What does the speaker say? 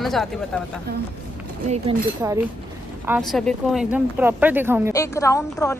मैं चाहती बता बता। हाँ, एक मिनट दिखा रही हूँ आप सभी को, एकदम प्रॉपर दिखाऊंगी। एक राउंड ट्रॉली।